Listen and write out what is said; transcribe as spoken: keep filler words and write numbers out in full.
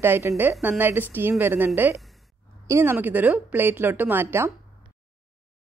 ആയിട്ടുണ്ട്, നന്നായിട്ട് സ്റ്റീം വരുന്നുണ്ട്. ഇനി നമുക്കിതൊരു പ്ലേറ്റിലോട്ട് മാറ്റാം.